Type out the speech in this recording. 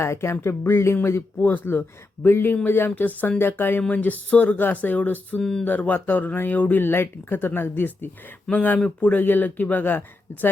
की आमच्या बिल्डिंगमध्ये पोहोचलो. बिल्डिंगमध्ये आमच्या संध्याकाळी म्हणजे स्वर्ग असं एवढं सुंदर वातावरण आणि एवढी लाईट खतरनाक दिसते. मग आम्ही पुढं गेलो की बघा.